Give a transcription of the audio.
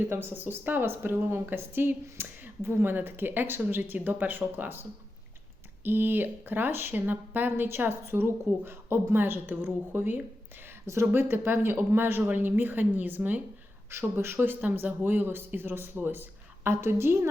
Там со сустава, з переломом кості. Був у мене такий екшен в житті до першого класу. І краще на певний час цю руку обмежити в рухові, зробити певні обмежувальні механізми, щоб щось там загоїлось і зрослось. А тоді